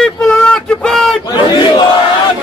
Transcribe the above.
People are occupied! When people are